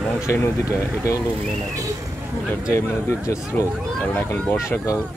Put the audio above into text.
বংশাই নদীটা, এটা হলো মেন আকর্ষণ। এটার যে নদীর যে স্রোত, কারণ এখন বর্ষাকাল।